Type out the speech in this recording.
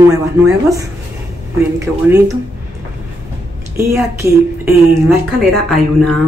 Nuevas, nuevas. Miren qué bonito. Y aquí en la escalera hay una